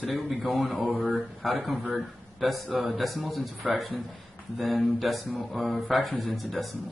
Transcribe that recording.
Today we'll be going over how to convert decimals into fractions, then fractions into decimals.